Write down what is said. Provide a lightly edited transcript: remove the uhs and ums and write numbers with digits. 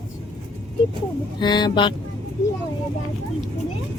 হ্যাঁ, বাঘ। কি হয় বাঘ?